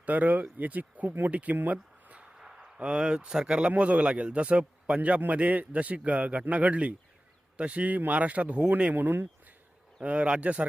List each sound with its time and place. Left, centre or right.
0.0 s a man's voice: right
1.7 s a sound: right
2.4 s a sound: centre
2.7 s speech: right
3.7 s a man's voice: right
8.8 s speech: right
10.0 s a man's voice: right